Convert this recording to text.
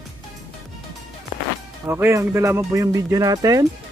Okay, hanggang lamang po yung video natin.